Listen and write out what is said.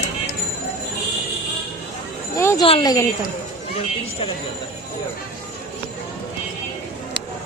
এই জল লেগে নিতাম। 30 টাকা।